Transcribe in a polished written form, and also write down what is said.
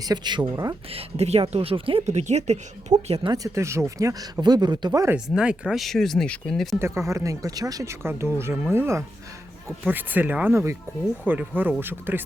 Вчора, 9 жовтня, я буду діяти по 15 жовтня. Виберу товари з найкращою знижкою. Не така гарненька чашечка, дуже мила. Порцеляновий кухоль в горошок.